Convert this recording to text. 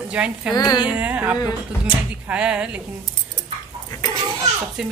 Joint family है, आप लोग को तो मैंने दिखाया है, लेकिन आप सबसे।